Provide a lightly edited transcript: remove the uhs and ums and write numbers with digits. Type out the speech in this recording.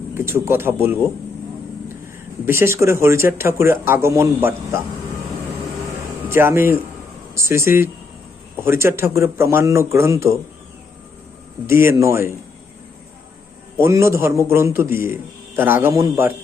কিছু কথা বলবো, বিশেষ করে হরিচাঁদ ঠাকুরের আগমন বার্তা, যে আমি শ্রী শ্রী হরিচাঁদ ঠাকুরের প্রামাণ্য গ্রন্থ দিয়ে নয়, অন্য ধর্মগ্রন্থ দিয়ে তার আগমন বার্তা।